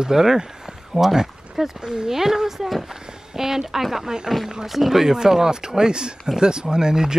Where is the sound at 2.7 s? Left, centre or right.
Centre.